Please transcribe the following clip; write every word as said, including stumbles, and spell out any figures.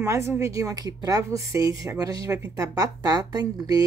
Mais um vidinho aqui pra vocês. Agora a gente vai pintar batata inglesa.